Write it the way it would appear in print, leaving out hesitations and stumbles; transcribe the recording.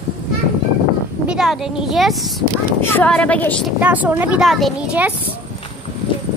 Bir daha deneyeceğiz. Şu araba geçtikten sonra bir daha deneyeceğiz.